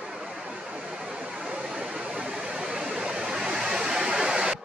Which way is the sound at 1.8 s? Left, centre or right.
Right.